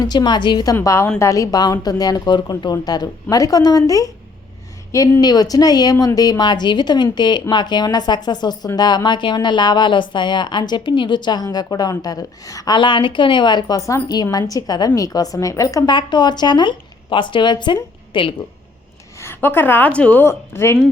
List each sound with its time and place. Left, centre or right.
0.0 s speech: left
1.2 s a woman's voice: left
2.7 s a woman's voice: left
5.2 s a woman's voice: left
12.7 s a woman's voice: left
13.7 s a woman's voice: left
14.1 s a woman's voice: left
15.9 s a woman's voice: left
18.1 s speech: left
19.2 s a woman's voice: left
19.9 s speech: centre
20.2 s a woman's voice: left